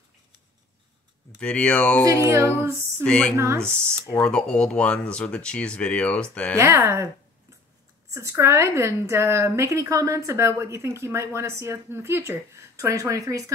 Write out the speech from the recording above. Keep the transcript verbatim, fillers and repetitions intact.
Video videos and whatnot. things, or the old ones, or the cheese videos, then Yeah. Subscribe and uh, make any comments about what you think you might want to see in the future. twenty twenty-three is coming.